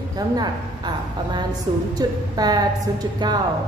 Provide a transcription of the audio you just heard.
น้ำหนักประมาณ 0.8 0.9